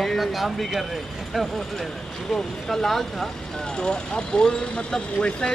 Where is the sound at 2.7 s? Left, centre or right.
Centre.